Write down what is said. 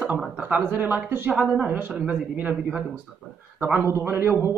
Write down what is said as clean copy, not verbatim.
أمرا الضغط على زر like تشجيعا لنا لنشر المزيد من الفيديوهات المستقبلا. طبعا موضوعنا اليوم هو.